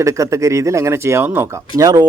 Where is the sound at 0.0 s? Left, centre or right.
Right.